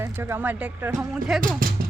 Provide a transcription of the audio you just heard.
જો કે અમારે ટ્રેક્ટર હમું થઈ ગયું.